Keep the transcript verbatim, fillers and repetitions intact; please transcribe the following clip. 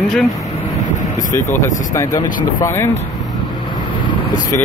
Engine. This vehicle has sustained damage in the front end. It's fitted.